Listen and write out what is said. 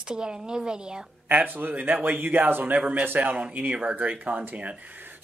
To get a new video. Absolutely. And that way you guys will never miss out on any of our great content.